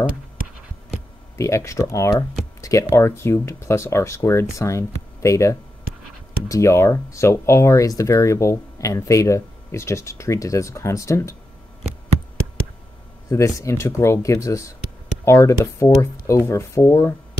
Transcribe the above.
The extra r, to get r cubed plus r squared sine theta dr. So r is the variable and theta is just treated as a constant. So this integral gives us r to the fourth over 4.